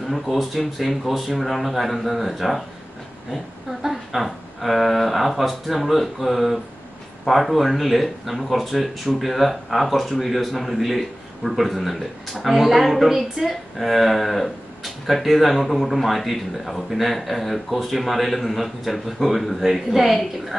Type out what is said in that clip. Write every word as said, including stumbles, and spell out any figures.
നമ്മൾ costume same costume ഇടാനുള്ള കാരണം എന്താണെന്ന് വെച്ചാൽ ആ, പറ. ആ ആ, ആ ഫസ്റ്റ് നമ്മൾ പാർട്ട് വണ്ണില് നമ്മൾ കുറച്ച് ഷൂട്ട് ചെയ്ത ആ കുറച്ച് വീഡിയോസ് നമ്മൾ ഇതിൽ ഉൾപ്പെടുത്തുന്നുണ്ട്. അങ്ങോട്ടും അപ്പൊ എല്ലാം ഇങ്ങോട്ടും കൂടിയിട്ട് കട്ട് ചെയ്ത് അങ്ങോട്ടും ഇങ്ങോട്ടും മാറ്റിയിട്ടുണ്ട്. അപ്പൊ പിന്നെ കോസ്റ്റ്യൂം മാറിയാലും നിങ്ങൾക്ക് ചിലപ്പോൾ ഒരു ഇതായിരിക്കും. ഇതായിരിക്കും.